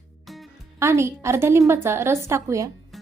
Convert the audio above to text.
आणि अर्ध्या लिंबाचा रस टाकूया.